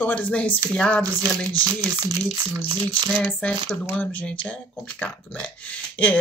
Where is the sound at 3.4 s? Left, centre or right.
Left.